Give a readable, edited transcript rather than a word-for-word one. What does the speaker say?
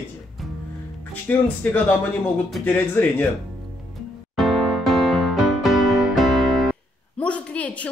К 14 годам они могут потерять зрение. Может ли